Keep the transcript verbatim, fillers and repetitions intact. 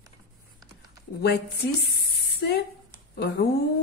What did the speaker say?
وتسعون.